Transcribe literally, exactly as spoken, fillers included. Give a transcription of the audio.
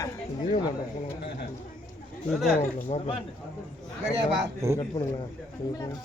இருக்க மாட்டேன், போகலாம். நீங்கள் போங்க மாப்பிள்ள, மாப்பிள்ள கட் பண்ணுங்களேன், நீங்கள் போங்க.